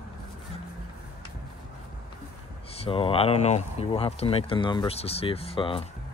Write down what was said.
So I don't know, you will have to make the numbers to see if